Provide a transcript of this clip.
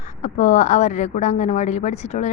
അപ്പോൾ അവരുടെ കൂടെ അംഗനവാടിയിൽ പഠിച്ചിട്ടുള്ള.